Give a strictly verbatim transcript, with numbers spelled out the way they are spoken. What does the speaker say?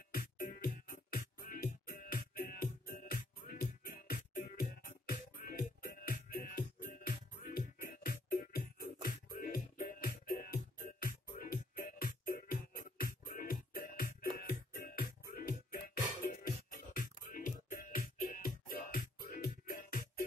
(no speech)